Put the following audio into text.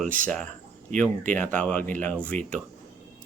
Sa yung tinatawag nilang veto.